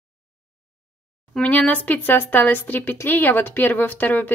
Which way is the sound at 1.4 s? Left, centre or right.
Left.